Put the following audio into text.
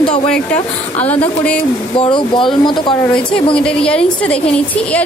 আবার একটা আলাদা করে বড় বল মতো করা রয়েছে এবং এটার ইয়াররিংসটা দেখে নিচ্ছি।